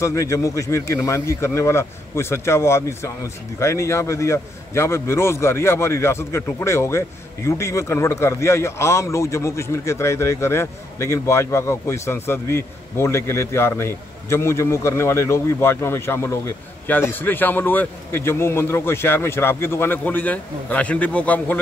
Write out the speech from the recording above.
में जम्मू कश्मीर की नुमाइंदगी करने वाला कोई सच्चा वो आदमी दिखाई नहीं यहाँ पे दिया। जहाँ पे बेरोजगारी है, हमारी रियासत के टुकड़े हो गए, यूटी में कन्वर्ट कर दिया। ये आम लोग जम्मू कश्मीर के त्राही त्राही कर रहे हैं, लेकिन भाजपा का कोई सांसद भी बोलने के लिए तैयार नहीं। जम्मू जम्मू करने वाले लोग भी भाजपा में शामिल हो गए। शायद इसलिए शामिल हुए कि जम्मू मंदिरों के शहर में शराब की दुकानें खोली जाएं, राशन डिपो कम खोले।